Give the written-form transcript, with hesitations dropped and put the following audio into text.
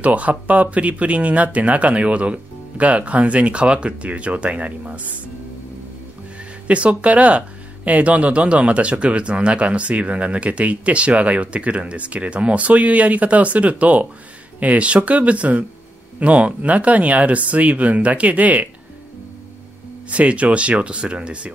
と葉っぱはプリプリになって中の用土が完全に乾くっていう状態になります。で、そこから、どんどんどんどんまた植物の中の水分が抜けていってシワが寄ってくるんですけれども、そういうやり方をすると、植物の中にある水分だけで成長しようとするんですよ。